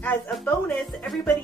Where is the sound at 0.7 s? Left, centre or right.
Centre.